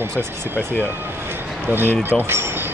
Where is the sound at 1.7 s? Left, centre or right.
Right.